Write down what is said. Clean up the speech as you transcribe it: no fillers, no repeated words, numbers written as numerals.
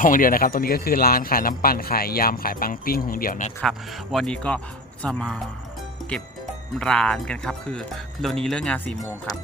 ของเดียวนะครับ ตรงนี้ก็คือร้านขายน้ำปั่นขายยำขายปังปิ้งของเดี่ยวนะครับ วันนี้ก็จะมา เก็บร้านกันครับ คือเรานี้เลิกงาน4 โมงครับ